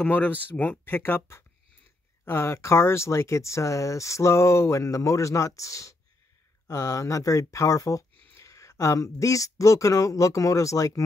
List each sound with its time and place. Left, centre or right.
0.0 s speech: left